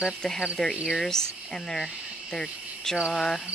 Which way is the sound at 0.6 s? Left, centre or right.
Centre.